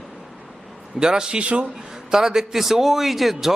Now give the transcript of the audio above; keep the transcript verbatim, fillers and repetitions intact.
যারা শিশু তারা দেখতেছে ওই যে।